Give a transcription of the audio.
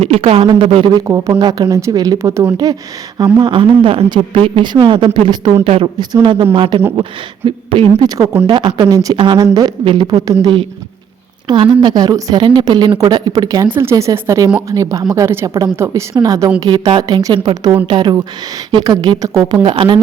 ఇక ఆనంద భైరవి కోపంగా అక్కడి నుంచి వెళ్ళిపోతూ ఉంటే అమ్మ ఆనంద అని చెప్పి విశ్వనాథం పిలుస్తూ ఉంటారు. విశ్వనాథం మాటను వినిపించుకోకుండా అక్కడి నుంచి ఆనంద వెళ్ళిపోతుంది. ఆనంద గారు శరణ్య పెళ్లిని కూడా ఇప్పుడు క్యాన్సిల్ చేసేస్తారేమో అని బామ్మగారు చెప్పడంతో విశ్వనాథం, గీత టెన్షన్ పడుతూ ఉంటారు. ఇక గీత కోపంగా అనన్య.